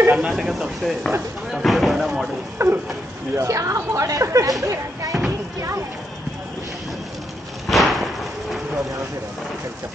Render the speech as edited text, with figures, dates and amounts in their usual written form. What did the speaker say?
कर्नाटक का सबसे बड़ा मॉडल। क्या मॉडल बना के रखा है ये, क्या है?